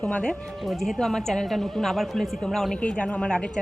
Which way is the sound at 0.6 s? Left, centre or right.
Centre.